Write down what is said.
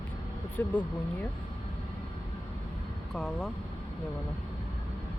Оце бегонія. Кала. Де вона?